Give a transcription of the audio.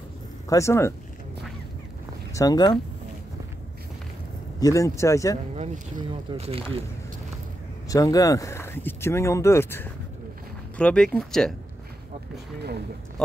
Qaysini? Changan? Yili necha aka? Changan 2014 yil. Changan 2014. Пробег necha? 60 ming oldi.